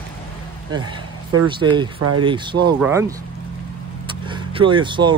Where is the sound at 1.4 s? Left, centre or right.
Centre.